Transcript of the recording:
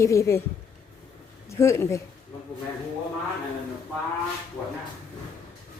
พี่พี่ พื้นพี่ มันบ่แม่นหัวมานั่นน่ะปลาขวดนะ